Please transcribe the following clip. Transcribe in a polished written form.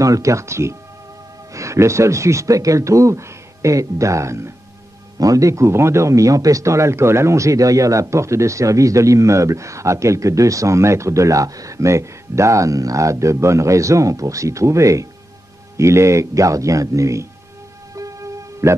Dans le quartier. Le seul suspect qu'elle trouve est Dan. On le découvre endormi, empestant l'alcool, allongé derrière la porte de service de l'immeuble, à quelques 200 mètres de là. Mais Dan a de bonnes raisons pour s'y trouver. Il est gardien de nuit. La